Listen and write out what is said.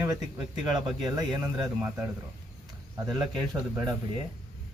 ವ್ಯಕ್ತಿಗಳ ಬಗ್ಗೆ ಎಲ್ಲ ಏನಂದರೆ ಅದು ಮಾತಾಡಿದ್ರು. ಅದೆಲ್ಲ ಕೇಳಿಸೋದು ಬೇಡ ಬಿಡಿ.